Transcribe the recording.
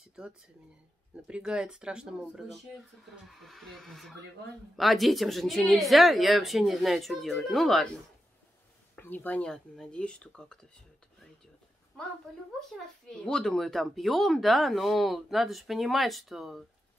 Ситуация меня напрягает страшным образом. Сгущается кровь при этом заболевании. А детям же ничего нельзя, я вообще не знаю, что делать. Ну ладно. Непонятно, надеюсь, что как-то все это пройдет. Мама, полюбуйся на фею. Воду мы там пьем, да, но надо же понимать, что...